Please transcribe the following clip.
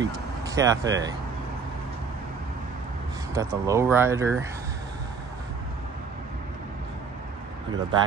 Cafe. Got the lowrider. Look at the back.